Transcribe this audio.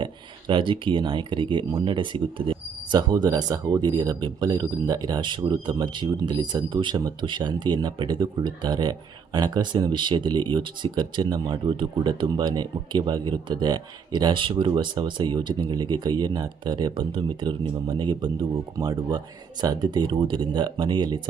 ರಾಜಕೀಯ ನಾಯಕರಿಗೆ ಮುನ್ನಡೆ ಸಿಗುತ್ತದೆ. ಸಹೋದರ ಸಹೋದರಿಯರ ಬೆಂಬಲ ಇರುವುದರಿಂದ ಈ ರಾಶಿಯವರು ತಮ್ಮ ಜೀವನದಲ್ಲಿ ಸಂತೋಷ ಮತ್ತು ಶಾಂತಿಯನ್ನು ಪಡೆದುಕೊಳ್ಳುತ್ತಾರೆ. ಹಣಕಾಸಿನ ವಿಷಯದಲ್ಲಿ ಯೋಚಿಸಿ ಖರ್ಚನ್ನು ಮಾಡುವುದು ಕೂಡ ತುಂಬಾ ಮುಖ್ಯವಾಗಿರುತ್ತದೆ. ಈ ರಾಶಿಯವರು ಹೊಸ ಹೊಸ ಯೋಜನೆಗಳಿಗೆ ಕೈಯನ್ನು ಹಾಕ್ತಾರೆ. ಬಂಧು ಮಿತ್ರರು ನಿಮ್ಮ ಮನೆಗೆ ಬಂದು ಹೋಗು ಮಾಡುವ ಸಾಧ್ಯತೆ ಇರುವುದರಿಂದ ಮನೆಯಲ್ಲಿ.